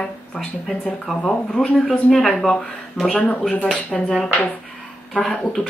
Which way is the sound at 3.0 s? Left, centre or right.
Left.